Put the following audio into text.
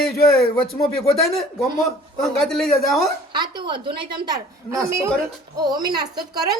જો વચમાં ભેગો થાય ને ગામમાં તો હંગાથી લઈ જજા હો. હા, તો વાંધો નહીં તમ તાર. નાસ્તો કર્યો? ઓહો, મેં નાસ્તો જ કર્યો.